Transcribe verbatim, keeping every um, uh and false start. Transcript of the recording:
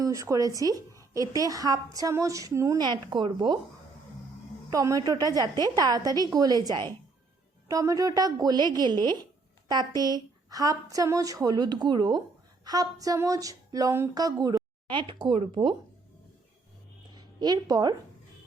Use করেছি। এতে half চামচ নুন অ্যাড করব, টমেটোটা যাতে তাড়াতাড়ি গলে যায়। টমেটোটা গলে গেলে তাতে হাফ চামচ হলুদ গুঁড়ো, হাফ চামচ লঙ্কা গুঁড়ো অ্যাড করব। এরপর।